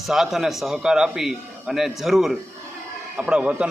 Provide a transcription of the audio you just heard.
સાથ અને સહકાર આપી અને જરૂર આપણા વતન.